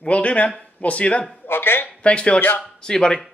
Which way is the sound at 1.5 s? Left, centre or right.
Left.